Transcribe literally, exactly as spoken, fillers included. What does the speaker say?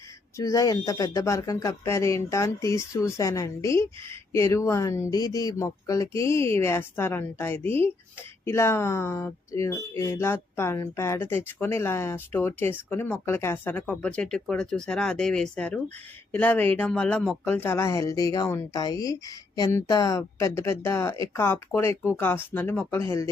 చూసా ఎంత పెద్ద బరకం కప్పారు ఏంటా అని తీసి చూశానండి. ఎరువు అండి ఇది, మొక్కలకి వేస్తారంట ఇది. ఇలా ఇలా పేడ తెచ్చుకొని ఇలా స్టోర్ చేసుకొని మొక్కలకి వేస్తారు. కొబ్బరి చెట్టుకి కూడా చూసారా అదే వేశారు. ఇలా వేయడం వల్ల మొక్కలు చాలా హెల్తీగా ఉంటాయి. ఎంత పెద్ద పెద్ద కాపు కూడా ఎక్కువ కాస్తుందండి, మొక్కలు హెల్తీ.